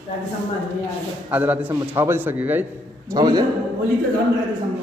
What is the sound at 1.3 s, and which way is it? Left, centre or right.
A man's voice, centre.